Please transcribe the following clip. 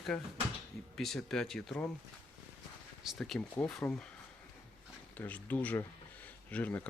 І 55 e-tron з таким кофром. Теж дуже жирна.